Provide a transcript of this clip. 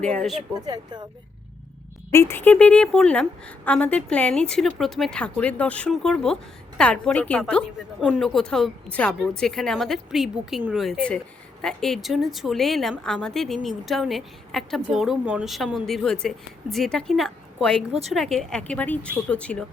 আসবো। বাড়ি থেকে বেরিয়ে পড়লাম। আমাদের প্ল্যানই ছিল প্রথমে ঠাকুরের দর্শন করব, তারপরে কিন্তু অন্য কোথাও যাব যেখানে আমাদের প্রি বুকিং রয়েছে। তা এর জন্য চলে এলাম আমাদেরই নিউ টাউনে একটা বড় মনসা মন্দির হয়েছে, যেটা কিনা কয়েক বছর আগে একেবারেই ছোট ছিল।